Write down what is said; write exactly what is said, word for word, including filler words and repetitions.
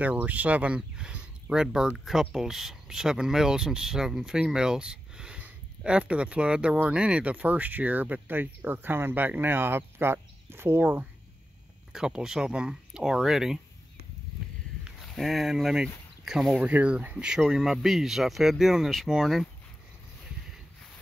There were seven redbird couples, seven males and seven females. After the flood, there weren't any the first year, but they are coming back now. I've got four couples of them already. And let me come over here and show you my bees. I fed them this morning.